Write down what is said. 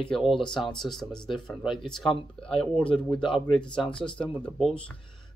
All the sound system is different, right? It's come, I ordered with the upgraded sound system with the Bose.